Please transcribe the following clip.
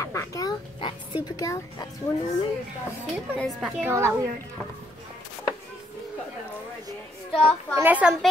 Batgirl, that's Supergirl, that's Wonder Woman. There's Batgirl that we already have. And there's some big.